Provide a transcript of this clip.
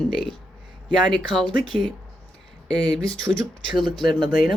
Değil. Yani kaldı ki biz çocuk çığlıklarına dayanamıyoruz.